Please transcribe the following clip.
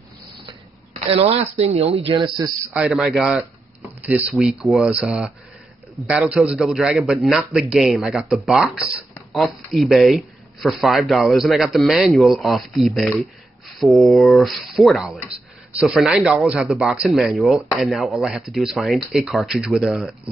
And the last thing, the only Genesis item I got this week was Battletoads and Double Dragon, but not the game. I got the box off eBay for $5, and I got the manual off eBay for $4. So for $9, I have the box and manual, and now all I have to do is find a cartridge with a